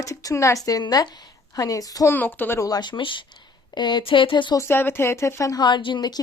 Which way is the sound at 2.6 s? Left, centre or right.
Left.